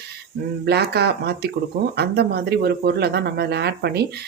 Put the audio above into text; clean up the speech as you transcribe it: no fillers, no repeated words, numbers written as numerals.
பிளாக்காக மாற்றி கொடுக்கும். அந்த மாதிரி ஒரு பொருளை தான் நம்ம அதில் ஆட் பண்ணி.